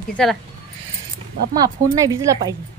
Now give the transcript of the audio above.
की चला बाप, मा फोन नाही भिजला पाहिजे.